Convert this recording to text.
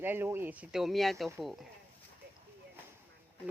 ได้ลูกอีกสิตัวเมียตัวผู้